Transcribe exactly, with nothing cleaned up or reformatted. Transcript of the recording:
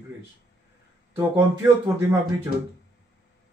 Degrees. To compute for the magnitude,